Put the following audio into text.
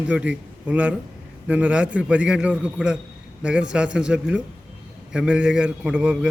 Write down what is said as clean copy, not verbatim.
తోటి ఉన్నారు. నిన్న రాత్రి 10 గంటల వరకు కూడా నగర శాసనసభ్యులు ఎమ్మెల్యే గారు కొండబాబు గారు.